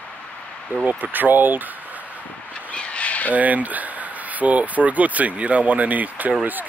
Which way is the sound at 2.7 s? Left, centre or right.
Left.